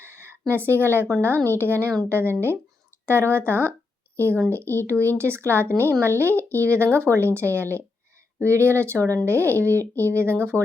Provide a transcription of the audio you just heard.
మెస్సీగా లేకుండా నీట్గానే ఉంటుందండి. తర్వాత ఇదిగోండి, ఈ 2 ఇంచెస్ క్లాత్ని మళ్ళీ ఈ విధంగా ఫోల్డింగ్ చేయాలి. వీడియోలో చూడండి, ఈ విధంగా ఫోల్డింగ్.